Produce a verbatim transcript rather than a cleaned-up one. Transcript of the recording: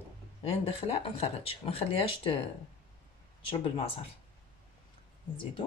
غير ندخلها نخرج، ما نخليهاش تشرب الماء زهر. نزيدو.